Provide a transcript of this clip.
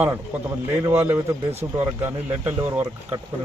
కొంతమంది లేని వాళ్ళు ఏవైతే బేస్మెంట్ వరకు కానీ లెంటల్ లెవెల్ వరకు కట్టుకునే.